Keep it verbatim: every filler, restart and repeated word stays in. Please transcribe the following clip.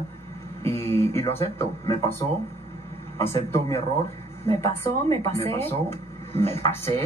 Y, y lo acepto, me pasó, acepto mi error. Me pasó, me pasé. Me pasó, me pasé.